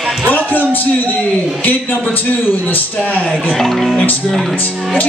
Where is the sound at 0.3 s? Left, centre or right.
Left.